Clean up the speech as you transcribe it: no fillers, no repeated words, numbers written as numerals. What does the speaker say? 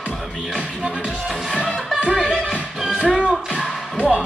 3, 2, 1.